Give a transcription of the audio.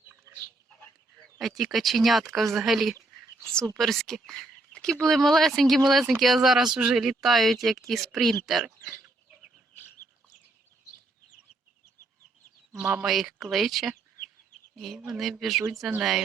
А ті каченятка взагалі суперські. Такі були малесенькі-малесенькі, а зараз уже літають, як ті спринтери. Мама їх кличе, і вони біжуть за нею.